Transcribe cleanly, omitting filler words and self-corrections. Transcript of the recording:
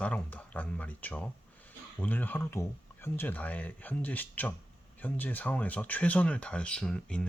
따라온다 라는 말이 있죠. 오늘 하루도 현재 나의 현재 시점, 현재 상황에서 최선을 다할 수 있는.